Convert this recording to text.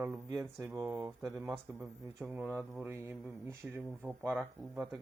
Lub więcej, bo wtedy maskę bym wyciągnął na dwór i nie siedziałbym w oparach, kurwa, tego.